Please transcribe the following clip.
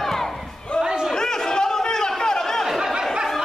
Isso, dá no meio da cara dele!